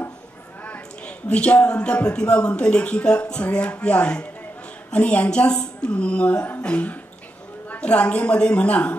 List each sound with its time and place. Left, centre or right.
0.7 s speech: centre